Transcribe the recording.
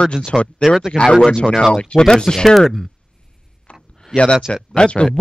Hotel. They were at the Convergence Hotel. Like 2 years Well, that's the ago. Sheraton. Yeah, that's it. That's right.